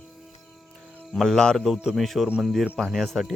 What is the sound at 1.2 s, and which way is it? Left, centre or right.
Speech, centre.